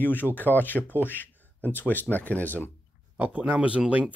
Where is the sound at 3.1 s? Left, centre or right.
Right.